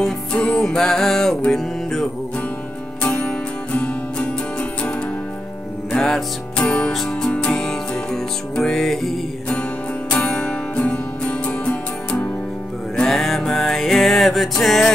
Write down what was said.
Through my window. Not supposed to be this way, but am I ever